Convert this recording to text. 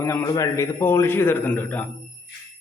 നമ്മൾ വെൽഡ് ചെയ്ത് പോളിഷ് ചെയ്തെടുത്തിട്ടുണ്ട് കേട്ടോ.